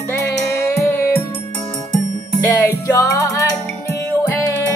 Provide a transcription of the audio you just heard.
Đêm để cho anh yêu em.